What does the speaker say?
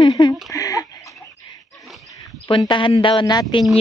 Puntahan daw natin.